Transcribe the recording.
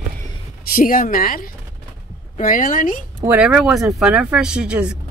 She got mad, right, Alani? Whatever was in front of her, she just